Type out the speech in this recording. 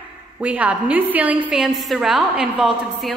We have new ceiling fans throughout and vaulted ceilings.